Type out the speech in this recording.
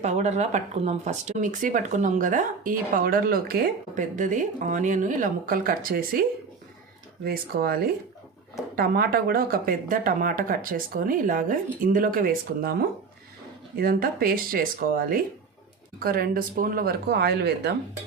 పౌడర్లా పట్టుకుందాం. First mixie పట్టుకున్నాం కదా, ఈ పౌడర్లోకే పెద్దది ఆనియన్ ఇలా ముక్కలు కట్ చేసి వేసుకోవాలి. టమాటా కూడా ఒక పెద్ద టమాటా కట్ చేసుకొని ఇలాగ ఇందులోకి వేసుకుందాము. ఇదంతా పేస్ట్ చేసుకోవాలి. ఒక 2 స్పూన్ల వరకు ఆయిల్ వేద్దాం.